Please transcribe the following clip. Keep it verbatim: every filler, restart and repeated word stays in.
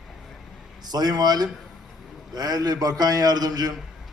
Sayın Valim, değerli Bakan Yardımcım,